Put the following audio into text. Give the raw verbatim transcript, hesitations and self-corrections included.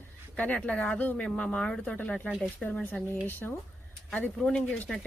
కానీ అట్లా కాదు, మేము మా మామిడి తోటలో అట్లాంటి ఎక్స్పెరిమెంట్స్ అన్ని చేసినాము. అది ప్రూనింగ్ చేసినట్టు.